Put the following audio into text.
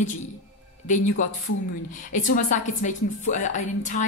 Then you got full moon. It's almost like it's making an entire